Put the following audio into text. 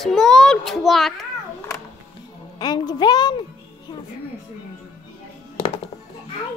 Small truck and van.